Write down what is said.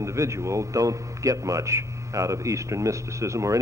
Individual don't get much out of Eastern mysticism or